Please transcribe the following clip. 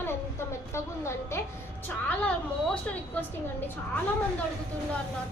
ఎంత మెత్తగా ఉందంటే చాలా మోస్ట్ రిక్వెస్టింగ్ అండి. చాలా మంది అడుగుతున్నారు నాకు.